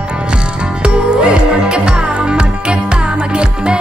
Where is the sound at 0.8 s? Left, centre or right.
Right.